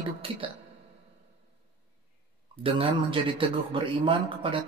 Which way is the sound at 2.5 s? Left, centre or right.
Right.